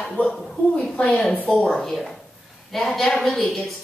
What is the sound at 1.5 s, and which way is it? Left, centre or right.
Speech, centre.